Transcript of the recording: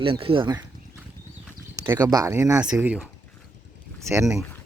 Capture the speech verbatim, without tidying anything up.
เรื่องเครื่องนะ แต่กระบะนี่น่าซื้ออยู่ แสนหนึ่ง